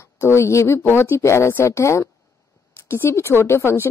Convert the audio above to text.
तो ये भी बहुत ही प्यारा सेट है, किसी भी छोटे फंक्शन।